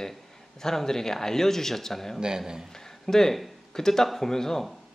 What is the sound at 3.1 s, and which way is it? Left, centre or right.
A man's voice, centre.